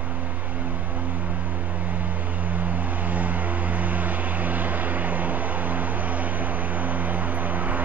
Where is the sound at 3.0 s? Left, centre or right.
Right.